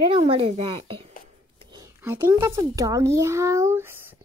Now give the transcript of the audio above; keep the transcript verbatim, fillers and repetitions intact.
I don't know what is that. I think that's a doggy house.